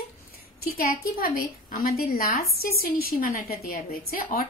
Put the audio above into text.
ঠিক একইভাবে আমাদের লাস্ট যে শ্রেণী সীমানাটা দেয়া রয়েছে,